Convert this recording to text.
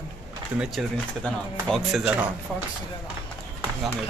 तुम्हें चिल्ड्रंस का ना फॉक्स से ज़्यादा। फॉक्स से ज़्यादा।